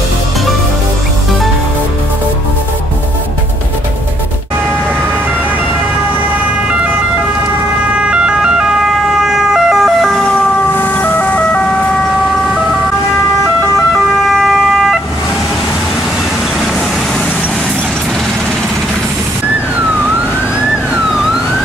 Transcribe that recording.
(no speech)